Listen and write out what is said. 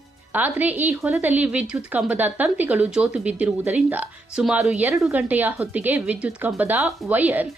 ಆದರೆ ಈ ಹೊಲದಲ್ಲಿ ವಿದ್ಯುತ್ ಕಂಬದ ತಂತಿಗಳು ಜೋತು ಬಿದ್ದಿರುವುದರಿಂದ ಸುಮಾರು 2 ಗಂಟೆಯ ಹೊತ್ತಿಗೆ ವಿದ್ಯುತ್ ಕಂಬದ ವೈರ್.